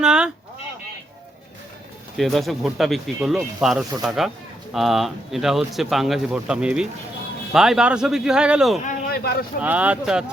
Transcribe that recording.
না? প্রিয় দর্শক, ভুট্টা বিক্রি করলো 1200 টাকা। এটা হচ্ছে পাঙ্গাসি ভুট্টা মেবি। ভাই 1200 বিক্রি হয়ে গেল? আচ্ছা।